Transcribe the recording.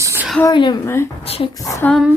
Şöyle mi çeksem?